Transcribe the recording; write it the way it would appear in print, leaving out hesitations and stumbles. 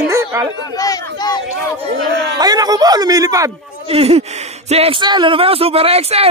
Hindi. Ayun ako po, lumilipad. Si XL, ano ba yun? Super XL.